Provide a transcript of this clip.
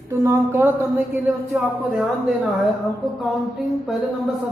तो नामकरण करने के लिए बच्चों आपको ध्यान देना है, हमको काउंटिंग पहले नंबर।